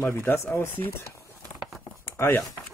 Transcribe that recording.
Mal, wie das aussieht. Ah ja.